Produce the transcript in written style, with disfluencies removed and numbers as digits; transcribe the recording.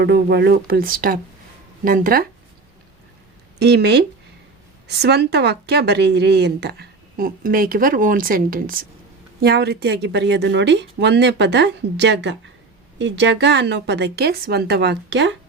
ಕೊಡುವಳು, full stop. ನಂತರ email ಸ್ವಂತ ವಾಕ್ಯ ಬರೆಯಿರಿ ಅಂತ, Make your own sentence. ಯಾವ ರೀತಿಯಾಗಿ ಬರೆಯೋದು ನೋಡಿ. ಒಂದನೇ ಪದ ಜಗ. ಈ ಜಗ ಅನ್ನೋ ಪದಕ್ಕೆ ಸ್ವಂತ ವಾಕ್ಯ.